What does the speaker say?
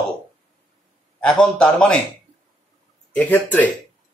এখন তার মানে এক্ষেত্রে।